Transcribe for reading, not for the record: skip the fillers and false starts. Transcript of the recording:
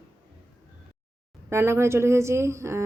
রান্নাঘরে চলে এসেছি।